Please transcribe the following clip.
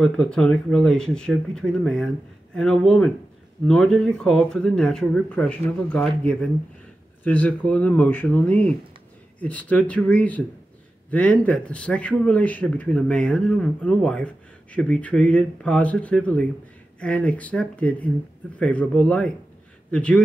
A platonic relationship between a man and a woman, nor did it call for the natural repression of a God-given physical and emotional need. It stood to reason, then, that the sexual relationship between a man and a wife should be treated positively and accepted in the favorable light. The Jewish